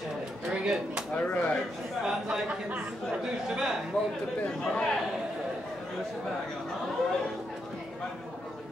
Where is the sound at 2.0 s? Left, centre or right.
Centre.